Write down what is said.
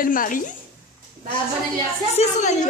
Marie. Bah, bon anniversaire. C'est son anniversaire.